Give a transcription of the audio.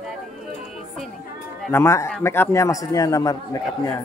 Dari sini. Nama make upnya, maksudnya nama make upnya.